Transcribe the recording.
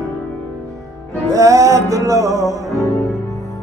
That the Lord.